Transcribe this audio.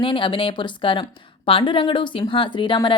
అభినయ పురస్కారం. పాండురంగడు, సింహ, శ్రీరామరాజు.